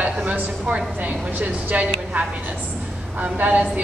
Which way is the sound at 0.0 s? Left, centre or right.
Right.